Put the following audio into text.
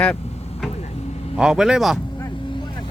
ครับ ออกไปเลยบ่